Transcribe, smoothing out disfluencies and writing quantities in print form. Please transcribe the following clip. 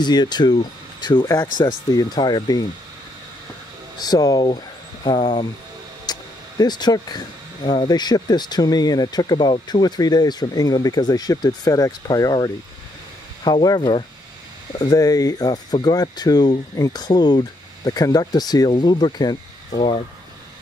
Easier to access the entire beam. So this took, they shipped this to me, and it took about 2 or 3 days from England because they shipped it FedEx priority. However, they forgot to include the Conductoseal lubricant or